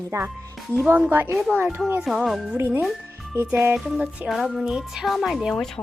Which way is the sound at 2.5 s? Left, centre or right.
Right.